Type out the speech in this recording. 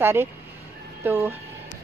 सारे। तो।